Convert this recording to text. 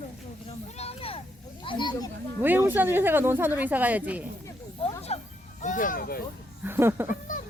왜 울산으로 이사가 논산으로 이사 가야지? 동생이 가야지.